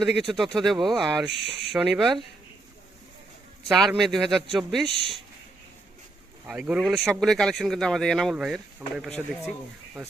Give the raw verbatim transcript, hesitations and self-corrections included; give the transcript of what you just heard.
কিছু তথ্য দেব। আর শনিবার চার মে দুই হাজার চব্বিশ। আর এই গরুগুলো সবগুলোই কালেকশন কিন্তু আমাদের এনামুল ভাইয়ের। আমরা এই পাশে দেখছি।